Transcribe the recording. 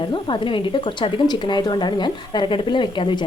അപ്പോൾ അതിന് വേണ്ടിയിട്ട് കുറച്ചധികം ചിക്കൻ ആയതുകൊണ്ടാണ് ഞാൻ വിറകടുപ്പിൽ വെക്കാമെന്ന് വിചാരിച്ചത്.